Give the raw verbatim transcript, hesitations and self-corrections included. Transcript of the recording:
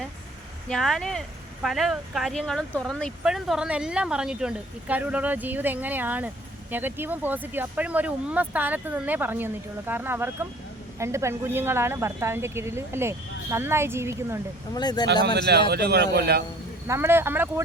ഞാൻ പല കാര്യങ്ങളും തുറന്ന്, ഇപ്പോഴും തുറന്ന് എല്ലാം പറഞ്ഞിട്ടുണ്ട്. ഇക്കാരോടുള്ള ജീവിതം എങ്ങനെയാണ്, നെഗറ്റീവും പോസിറ്റീവും. അപ്പോഴും ഒരു ഉമ്മ സ്ഥാനത്ത് നിന്നേ പറഞ്ഞു തന്നിട്ടുള്ളൂ. കാരണം അവർക്കും രണ്ട് പെൺകുഞ്ഞുങ്ങളാണ്, ഭർത്താവിന്റെ കീഴിൽ അല്ലേ, നന്നായി ജീവിക്കുന്നുണ്ട്. നമ്മളിതെല്ലാം അൽഹംദുലില്ലാ, ഒരു കുഴപ്പമില്ല. നമ്മൾ നമ്മളെ കൂടെ.